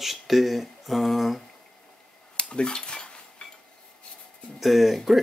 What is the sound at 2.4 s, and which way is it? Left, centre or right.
Dishes, left.